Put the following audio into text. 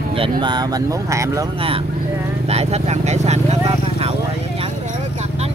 Nhìn mà mình muốn thèm luôn nha. Tại thích ăn cải xanh nó có cái hậu nhấn.